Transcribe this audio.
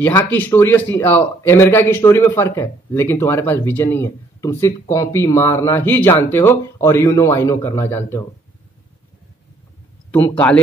यहाँ की स्टोरी और अमेरिका की स्टोरी में फर्क है, लेकिन तुम्हारे पास विजन नहीं है। तुम सिर्फ कॉपी मारना ही जानते हो और you know I know करना जानते हो। तुम काले।